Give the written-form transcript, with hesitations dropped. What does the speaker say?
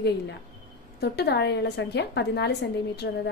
തൊട്ടു താഴെയുള്ള സംഖ്യ 14 സെന്റിമീറ്റർ.